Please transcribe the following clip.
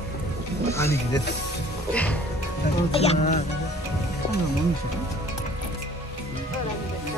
兄貴です。いや。